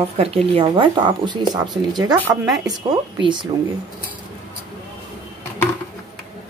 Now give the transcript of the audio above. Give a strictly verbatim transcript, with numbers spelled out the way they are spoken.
Of करके लिया हुआ है, तो आप उसी हिसाब से लीजिएगा। अब मैं इसको पीस लूँगी।